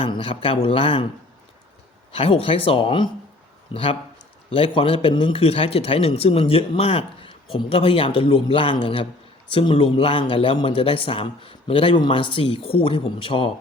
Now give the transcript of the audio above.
นะครับ9บนล่าง ท้าย6ท้าย2นะครับและความน่าจะเป็นนึงคือท้าย7ท้าย1ซึ่งมันเยอะมาก ผมก็พยายามจะรวมล่างกันครับ ซึ่งมันรวมล่างกันแล้วมันจะได้ 3 มันจะได้ประมาณ 4 คู่ที่ผมชอบ